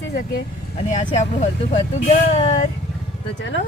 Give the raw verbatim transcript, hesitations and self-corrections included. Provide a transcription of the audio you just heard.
શકે. અને આ છે આપણું હરતું ફરતું ઘર. તો ચલો.